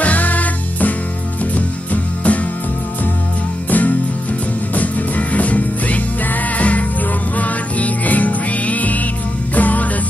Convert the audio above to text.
Think that your money and greed gonna